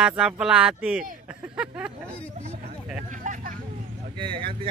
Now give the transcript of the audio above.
Sang pelatih. Oke, ganti.